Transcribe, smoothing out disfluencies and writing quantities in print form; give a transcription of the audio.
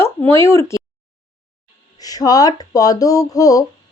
ময়ূরকে। Chhath পদৌঘ।